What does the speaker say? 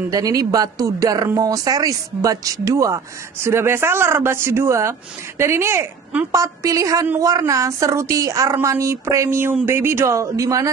Dan ini Batu Darmo series batch 2. Sudah bestseller batch 2. Dan ini 4 pilihan warna seruti Armani Premium Baby Doll, di mana